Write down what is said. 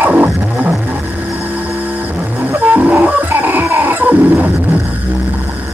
(no speech)